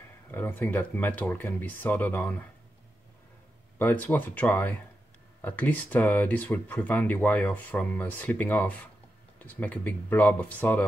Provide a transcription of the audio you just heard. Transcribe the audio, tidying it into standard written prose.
I don't think that metal can be soldered on, but it's worth a try. At least this will prevent the wire from slipping off. Just make a big blob of solder.